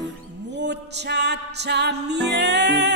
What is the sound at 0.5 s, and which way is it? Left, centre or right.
Music, right.